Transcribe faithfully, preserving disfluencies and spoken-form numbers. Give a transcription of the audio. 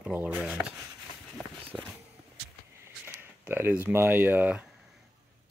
All around. So that is my uh,